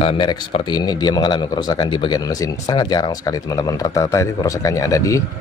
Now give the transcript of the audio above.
merek seperti ini dia mengalami kerusakan di bagian mesin. Sangat jarang sekali teman-teman. Rata-rata itu kerusakannya ada di